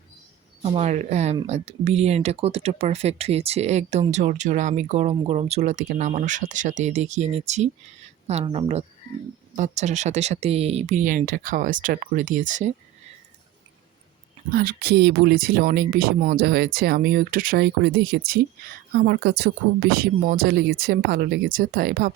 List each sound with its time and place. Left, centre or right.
0.6 s speech: right
14.5 s speech: right